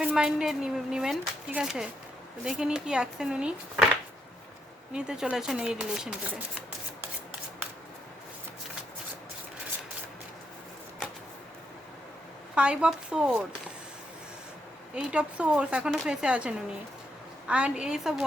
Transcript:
মাইন্ডে নেবেন, ঠিক আছে? তো দেখে নিই কি অ্যাকশন উনি নিতে চলেছেন এই রিলেশনশিপে। Five of Swords, Eight of Swords, এখনও ফেসে আছেন উনি, and Ace of